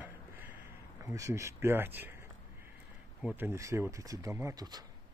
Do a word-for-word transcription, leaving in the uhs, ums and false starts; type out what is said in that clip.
восемьдесят пять. Вот они все, вот эти дома тут.